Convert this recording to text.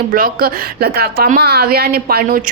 Block લગાવવામાં આવ્યા અને પાણીનો.